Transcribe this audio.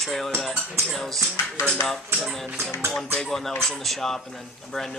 Trailer that was burned up, and then the one big one that was in the shop, and then a brand new.